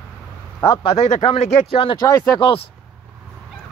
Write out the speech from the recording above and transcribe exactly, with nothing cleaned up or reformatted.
Up, I think they're coming to get you on the tricycles.